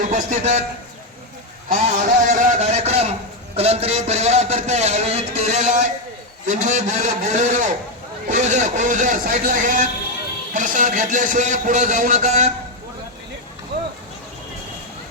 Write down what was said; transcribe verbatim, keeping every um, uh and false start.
उपस्थित आहेत. हा आगळा वेगळा कार्यक्रम कलंत्री परिवारातर्फे आयोजित केलेला आहे. म्हणजे बोले Bolero closure closure साईडला घ्या. प्रसाद घेतल्याशिवाय पुढे जाऊ नका.